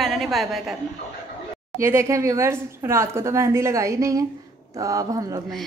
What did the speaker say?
मैंने नहीं bye bye करना। ये देखें व्यूअर्स, रात को तो मेहंदी लगाई नहीं है, तो अब हम लोग मेहंदी।